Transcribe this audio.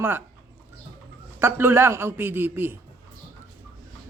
Tatlo lang ang PDP.